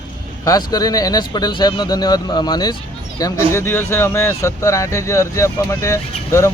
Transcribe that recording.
ખાસ કરીને NS Patel સાહેબનો ધન્યવાદ માનીશ, કેમ કે જે દિવસે અમે 17/8 જે અરજી આપવા માટે ધરમ.